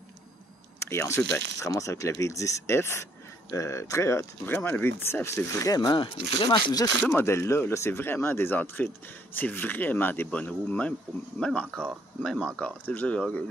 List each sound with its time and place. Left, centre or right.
0.7 s speech: left
5.9 s speech: left
7.1 s speech: left